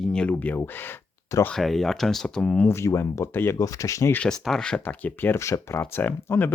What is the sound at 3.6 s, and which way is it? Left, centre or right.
Speech, left.